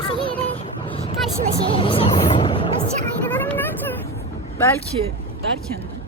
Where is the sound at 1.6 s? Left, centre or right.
Centre.